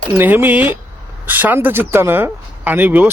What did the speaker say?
नेहमी शांत चित्तानं आणि व्यवस्थित.